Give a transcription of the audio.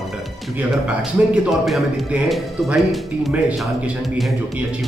क्योंकि अगर बैट्समैन के तौर पे हमें दिखते हैं तो भाई टीम में ईशान किशन भी हैं जो कि अच्छी।